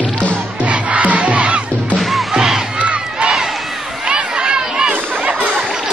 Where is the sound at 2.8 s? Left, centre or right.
Right.